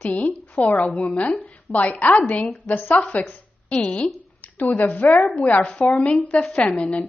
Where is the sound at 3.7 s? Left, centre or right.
Centre.